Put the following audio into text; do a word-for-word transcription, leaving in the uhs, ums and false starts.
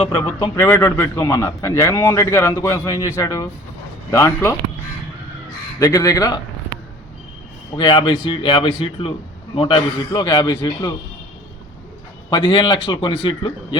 ప్రభుత్వం ప్రైవేట్ వాడు పెట్టుకోమన్నారు. కానీ జగన్మోహన్ రెడ్డి గారు అందుకోసం ఏం చేశాడు? దాంట్లో దగ్గర దగ్గర ఒక యాభై సీట్ యాభై సీట్లు, నూట యాభై సీట్లు, ఒక యాభై సీట్లు, పదిహేను లక్షలు కొన్ని సీట్లు.